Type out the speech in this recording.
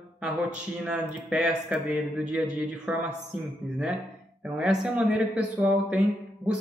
a rotina de pesca dele do dia a dia de forma simples, né? Então essa é a maneira que o pessoal tem buscado.